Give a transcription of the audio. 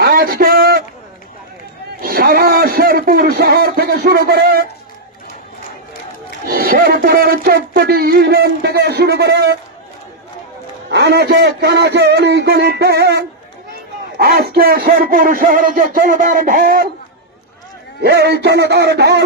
আজকে সারা শেরপুর শহর থেকে শুরু করে শেরপুরের 14টি ইউনিয়ন থেকে শুরু করে আনাচে কানাচে অলি গলিতে আজকে শেরপুর শহরে যে জনতার ঢল, এই জনতার ঢল।